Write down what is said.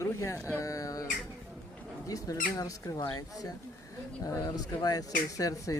Друге, дійсно людина розкривається, розкривається і серце, і